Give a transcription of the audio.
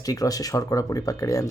Gastric রসে শর্করা পরিপাককারী।